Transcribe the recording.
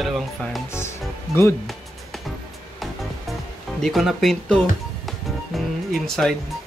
Dalawang fans. Good. Hindi ko na paint to. Inside.